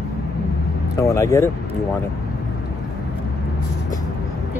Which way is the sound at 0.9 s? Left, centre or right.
Centre.